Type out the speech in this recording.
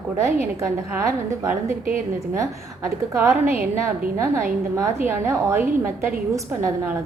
கூட எனக்கு அந்த ஹேர் வந்து வளர்ந்துக்கிட்டே இருந்ததுங்க. அதுக்கு காரணம் என்ன அப்படின்னா, நான் இந்த மாதிரியான oil method use பண்ணதுனால.